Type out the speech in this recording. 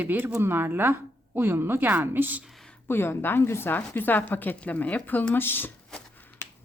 Bir bunlarla uyumlu gelmiş. Bu yönden güzel, güzel paketleme yapılmış.